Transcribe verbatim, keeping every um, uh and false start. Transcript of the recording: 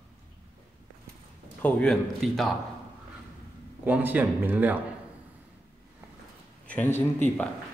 后院地大，光线明亮，全新地板。